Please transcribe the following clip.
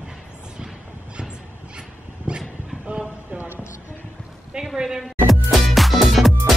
Oh, darn. Take a breather.